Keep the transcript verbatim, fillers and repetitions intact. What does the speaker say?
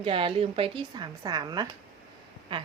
อย่าลืมไปที่ สามสาม นะ อ่ะ